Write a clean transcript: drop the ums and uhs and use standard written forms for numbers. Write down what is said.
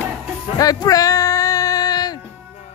Hey, friend!